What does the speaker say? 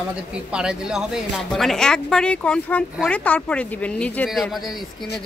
আমাদের পিক পাঠাই দিলে হবে এই নাম্বারে। মানে একবারে কনফার্ম করে তারপরে দিবেন নিজেদের। আমাদের স্ক্রিনে।